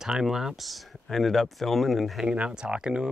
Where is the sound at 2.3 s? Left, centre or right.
Centre.